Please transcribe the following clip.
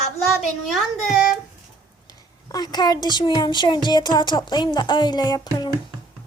Abla, ben uyandım. Ah, kardeşim uyanmış. Önce yatağı toplayayım da öyle yaparım.